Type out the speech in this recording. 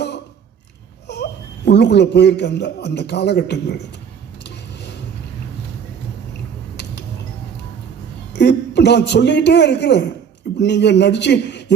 உள்ளுக்குள்ளே போயிருக்க அந்த அந்த காலகட்டங்கள். இப்போ நான் சொல்லிக்கிட்டே இருக்கிறேன். இப்போ நீங்கள் நடித்து.